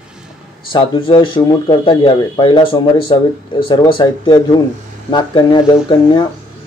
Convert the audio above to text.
सातूचं शिवमूठ करता घ्यावे. पहिला सोमवारी सर्व साहित्य घेऊन नागकन्या, देवकन्या.